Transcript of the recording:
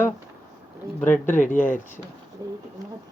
Bread ready ஆயிடுச்சு.